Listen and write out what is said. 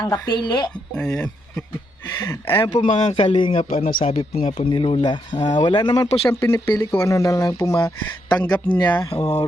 Ang kapili. Ayan. Ayan po mga kalingap, ano sabi po nga po ni Lola. Wala naman po siyang pinipili kung ano na lang po matanggap niya o.